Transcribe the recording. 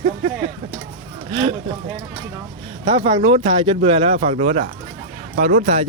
ของแท้ ปลาหมึกของแท้นะครับพี่น้อง ถ้าฝั่งนู้นถ่ายจนเบื่อแล้วฝั่งนู้นอ่ะ ฝั่งนู้นถ่าย